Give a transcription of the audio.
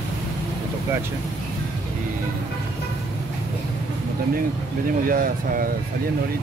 De Tocache. Y como también venimos ya saliendo ahorita.